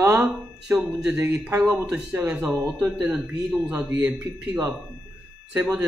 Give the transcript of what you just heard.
시험 문제 내기 8과부터 시작해서 어떨 때는 be동사 뒤에 pp가 세 번째.